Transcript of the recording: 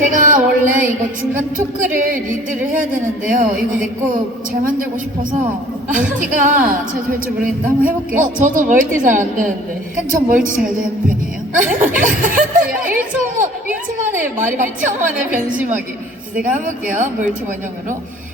제가 원래 이거 중간 토크를 리드를 해야 되는데요. 이거 내 거 잘 만들고 싶어서 멀티가 잘 될지 모르겠는데 한번 해볼게요. 저도 멀티 잘 안 되는데. 약간 전 멀티 잘 되는 편이에요. 1초 만에 말이 1초 만에 변심하기. 그래서 내가 해볼게요. 멀티 원형으로.